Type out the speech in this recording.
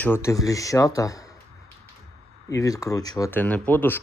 В ліщата і відкручувати не подушку.